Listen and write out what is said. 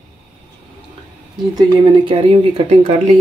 जी। तो ये मैंने कैरियों की कटिंग कर ली।